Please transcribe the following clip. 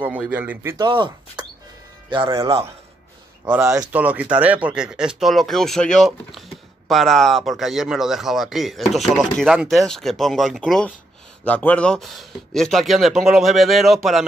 Muy bien limpito y arreglado. Ahora esto lo quitaré porque esto es lo que uso yo para... porque ayer me lo he dejado aquí. Estos son los tirantes que pongo en cruz, ¿de acuerdo? Y esto aquí donde pongo los bebederos para